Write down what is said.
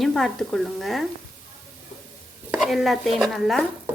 பார்த்துக்கொள்ளுங்க. எல்லாத்தையும் நல்லா.